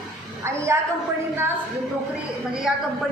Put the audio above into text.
आणि या कंपनींना नोकरी म्हणजे या कंपनी.